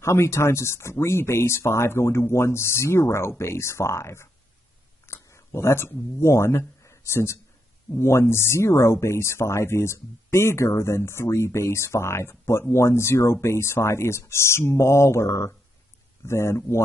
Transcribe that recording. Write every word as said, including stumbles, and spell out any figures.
How many times does three base five go into one zero base five? Well, that's one, since one zero base five is bigger than three base five, but one zero base five is smaller than one.